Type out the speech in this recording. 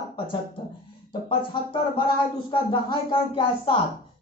75। तो 75 बड़ा है तो उसका दहाई का अंक क्या है? 7।